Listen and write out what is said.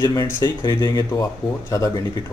Measurement से ही खरीदेंगे तो आपको ज़्यादा बेनिफिट।